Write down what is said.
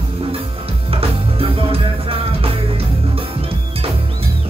It's about that time, ladies.